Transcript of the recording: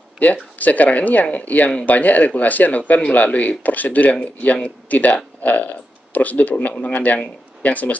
Ya, sekarang ini yang banyak regulasi yang dilakukan melalui prosedur yang tidak prosedur perundang-undangan yang semestinya.